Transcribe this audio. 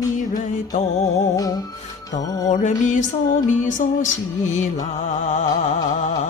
咪瑞哆，哆瑞咪嗦咪嗦西拉。